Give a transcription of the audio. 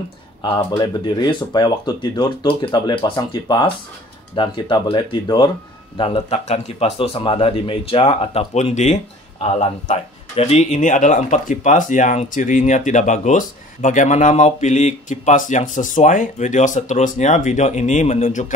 Boleh berdiri supaya waktu tidur tu kita boleh pasang kipas dan kita boleh tidur dan letakkan kipas tu sama ada di meja ataupun di lantai. Jadi ini adalah empat kipas yang cirinya tidak bagus. Bagaimana mau pilih kipas yang sesuai? Video seterusnya, video ini menunjukkan.